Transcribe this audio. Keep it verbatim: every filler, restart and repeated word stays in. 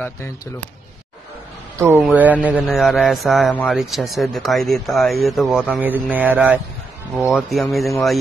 आते हैं, चलो। तो मुरैना का नज़ारा ऐसा है, हमारी छत से दिखाई देता है। ये तो बहुत अमेजिंग नज़ारा है, बहुत ही अमेजिंग भाई।